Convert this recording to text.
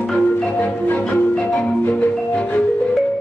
(no speech)